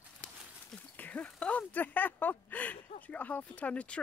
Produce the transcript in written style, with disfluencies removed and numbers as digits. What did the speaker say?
Calm down. She's got half a ton of tree.